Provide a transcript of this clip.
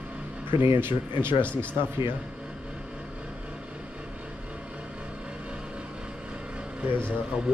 Pretty interesting stuff here. There's a